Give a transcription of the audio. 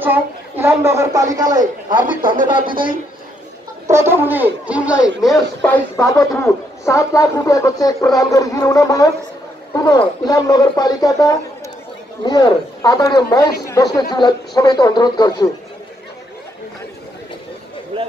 इलाम नगरपालिकालाई हार्दिक धन्यवाद दिँदै प्रथम हुने टिमलाई मेयर्स प्राइज बापत रु 7 लाख रुपियाँको चेक प्रदान गरिदिनु हुन म पुनः इलाम नगरपालिकाका मेयर आदरणीय महेश बस्नेतज्यूलाई समेत अनुरोध गर्छु।